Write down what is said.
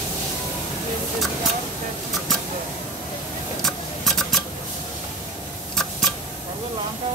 (no speech)